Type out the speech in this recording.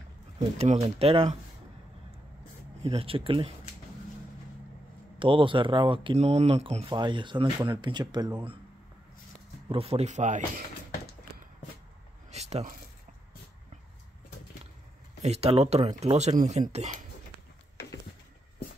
Metimos entera. Mira, chéquele. Todo cerrado. Aquí no andan con fallas. Andan con el pinche pelón. Puro 45. Ahí está. Ahí está el otro en el closet, mi gente.